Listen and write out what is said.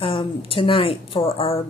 tonight for our